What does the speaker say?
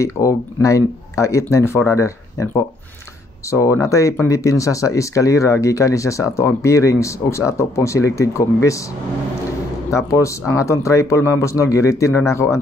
Og 9 894 rather. Yan po. So natay pandipinsa sa eskalera gikan ni siya sa ato ang pairings ug sa ato pong selected combis. Tapos ang atong triple, mga boss, no, giritin ra nako ang.